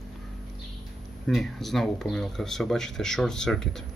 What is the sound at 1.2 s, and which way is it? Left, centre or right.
Speech, centre.